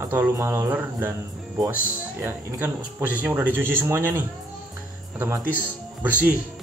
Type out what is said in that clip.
Atau Aluma Roller dan Bosch ya. Ini kan posisinya udah dicuci semuanya nih, otomatis bersih.